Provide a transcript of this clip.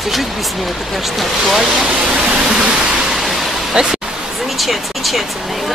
Жить без нее, это, конечно, актуально. Спасибо. Замечательная.